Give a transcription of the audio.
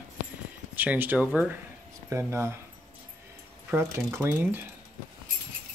Changed over. It's been prepped and cleaned.